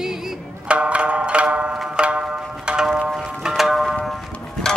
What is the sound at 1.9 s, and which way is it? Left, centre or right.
Music, centre.